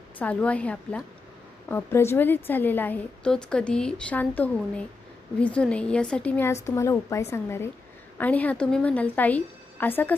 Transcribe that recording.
चालू आहे आपला, प्रज्वलित झालेला आहे, तोच कधी शांत होऊ नये, विझू नये, यासाठी मी आज तुम्हाला उपाय सांगणार आहे. आणि हा तुम्ही म्हणाल ताई असा कसा